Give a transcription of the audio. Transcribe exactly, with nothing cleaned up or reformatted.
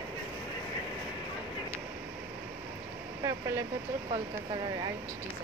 পার্পলের ভেতরে কলকা কালারের আরেকটি ডিজাইন।